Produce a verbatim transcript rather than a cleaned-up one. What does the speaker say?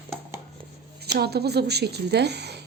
Çantamız da bu şekilde.